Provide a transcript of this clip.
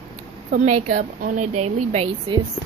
for makeup on a daily basis.